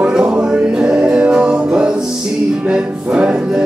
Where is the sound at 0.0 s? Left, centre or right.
Centre.